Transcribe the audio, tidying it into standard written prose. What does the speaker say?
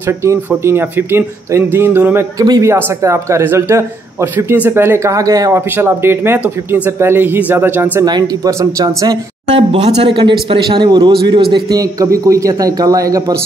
13, 14 या 15, तो इन तीन दोनों में कभी भी आ सकता है आपका रिजल्ट। और 15 से पहले कहा गया है ऑफिशियल अपडेट में, तो 15 से पहले ही ज़्यादा चांस है, 90% चांस है। बहुत सारे कैंडिडेट्स परेशान हैं, वो रोज़ वीडियोस देखते हैं, कभी कोई कहता है कल आएगा, परसों।